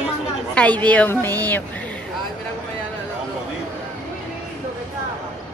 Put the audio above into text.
Ay, Dios mío. Ay, mira cómo ella.